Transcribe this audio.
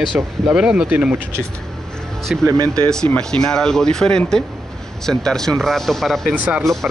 Eso, la verdad no tiene mucho chiste. Simplemente es imaginar algo diferente, sentarse un rato para pensarlo, para